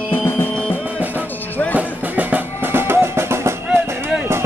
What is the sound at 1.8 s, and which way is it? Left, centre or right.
Music, right.